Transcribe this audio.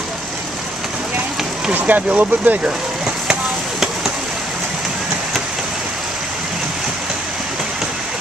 Just got to be a little bit bigger.